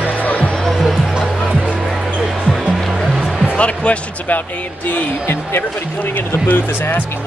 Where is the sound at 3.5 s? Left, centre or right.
Left.